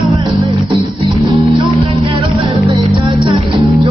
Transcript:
Verde, sí, sí, yo te quiero verde, cha, cha.